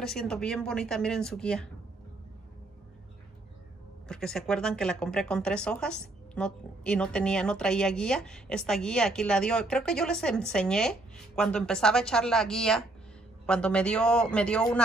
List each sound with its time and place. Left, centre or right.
0.0 s speech: centre
4.1 s speech: centre